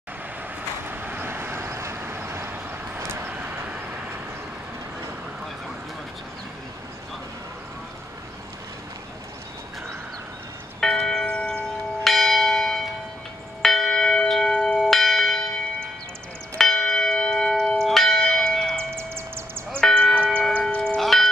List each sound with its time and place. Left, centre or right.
0.8 s vehicle: right
10.8 s church bell: centre
12.0 s church bell: centre
18.9 s a sound: right
19.8 s music: centre
20.6 s church bell: centre
21.0 s church bell: centre